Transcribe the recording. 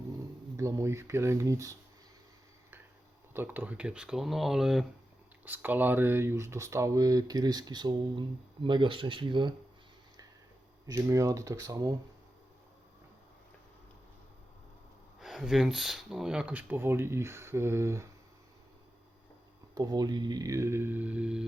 Dla moich pielęgnic. Tak trochę kiepsko, no ale skalary już dostały, kiryski są mega szczęśliwe. Ziemiojady tak samo. Więc no jakoś powoli ich powoli.